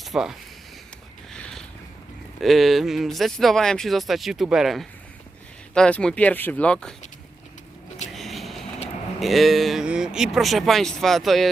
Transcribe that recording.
Zdecydowałem się zostać youtuberem. To jest mój pierwszy vlog. I proszę Państwa, to jest.